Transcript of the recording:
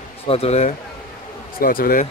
Slides over there. Slides over there.